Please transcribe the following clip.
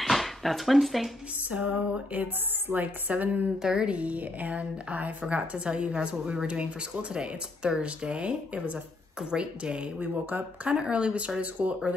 That's Wednesday. So it's like 7:30 and I forgot to tell you guys what we were doing for school today. It's Thursday. It was a great day. We woke up kind of early. We started school early.